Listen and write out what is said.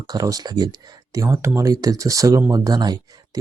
करावंच लागेल. तेव्हा तुम्हाला इथलं सगळं मतदान आहे ते.